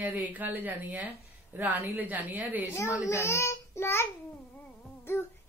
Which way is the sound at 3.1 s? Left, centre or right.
Left.